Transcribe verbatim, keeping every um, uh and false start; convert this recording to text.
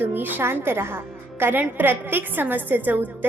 तुम्ही शांत राहा, कारण प्रत्येक समस्येचं उत्तर.